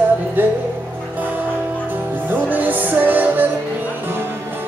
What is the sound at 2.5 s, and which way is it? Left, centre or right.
Music, right.